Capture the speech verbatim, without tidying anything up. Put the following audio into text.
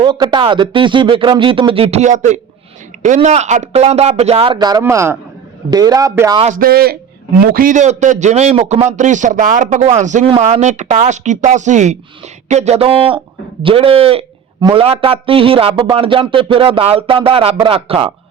ਉਹ ਘਟਾ ਦਿੱਤੀ ਸੀ ਬਿਕਰਮਜੀਤ ਮਜੀਠੀਆ ਤੇ। ਇਹਨਾਂ ਅਟਕਲਾਂ ਦਾ ਬਾਜ਼ਾਰ ਗਰਮ ਆ। ਡੇਰਾ ਬਿਆਸ ਦੇ ਮੁਖੀ ਦੇ ਉੱਤੇ ਜਿਵੇਂ ਹੀ ਮੁੱਖ ਮੰਤਰੀ ਸਰਦਾਰ ਭਗਵੰਤ ਸਿੰਘ ਮਾਨ ਨੇ ਕਟਾਸ਼ ਕੀਤਾ ਸੀ ਕਿ ਜਦੋਂ ਜਿਹੜੇ ਮੁਲਾਕਾਤੀ ਹੀ ਰੱਬ ਬਣ ਜਾਣ ਤੇ ਫਿਰ ਅਦਾਲਤਾਂ ਦਾ ਰੱਬ ਰਾਖਾ।